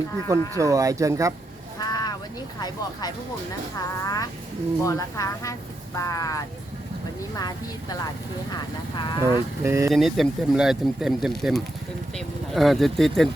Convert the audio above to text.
พี่คนสวยเชิญครับ ค่ะ วันนี้ขายบ่อขายผ้าห่มนะคะ บ่อราคา 50 บาท วันนี้มาที่ตลาดเคหะนะคะ โอเคทีนี้เต็มเต็มๆเลยเต็มเต็มเต็มเต็ม เต็มเต็มๆหน่อย เออเต็มเต็ม.